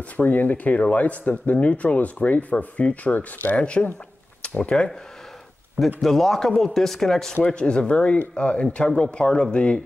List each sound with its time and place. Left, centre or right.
0.2 s speech: left
3.6 s speech: left
4.4 s a sound: left
5.9 s a man's voice: centre
7.4 s speech: left